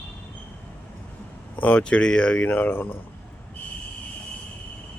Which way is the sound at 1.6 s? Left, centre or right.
Left.